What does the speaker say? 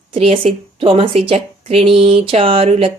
त्र्यसि त्वमसि चक्रिणी चारुलक्ष्मी।